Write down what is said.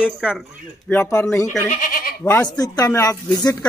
देखकर व्यापार नहीं करें, वास्तविकता में आप विजिट।